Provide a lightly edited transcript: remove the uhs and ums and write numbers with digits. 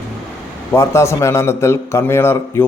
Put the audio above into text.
വാർത്താസമ്മേളനത്തിൽ convener U.